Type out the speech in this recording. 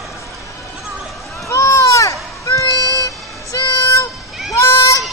4, 3, 2, 1.